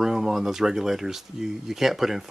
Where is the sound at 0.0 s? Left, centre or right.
Centre.